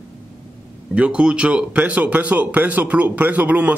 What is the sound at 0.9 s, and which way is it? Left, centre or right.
Speech, centre.